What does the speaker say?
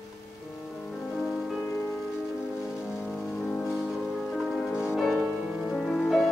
(no speech)